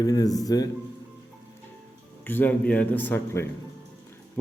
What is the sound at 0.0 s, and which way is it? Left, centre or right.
Speech, centre.